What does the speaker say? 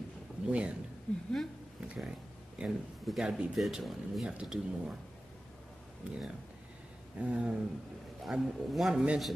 Wind. Mm-hmm. Okay, and we got to be vigilant, and we have to do more. You know, I want to mention.